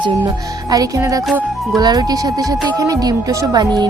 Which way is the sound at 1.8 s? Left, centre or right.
Right.